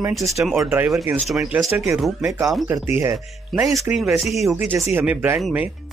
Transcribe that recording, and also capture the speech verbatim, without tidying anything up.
System और driver के instrument cluster के रूप में काम करती है। नई स्क्रीन वैसी ही होगी जैसी हमें ब्रांड में।